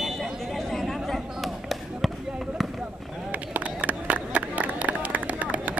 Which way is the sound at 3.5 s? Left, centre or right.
Right.